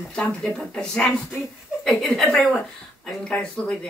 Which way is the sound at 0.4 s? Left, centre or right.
Centre.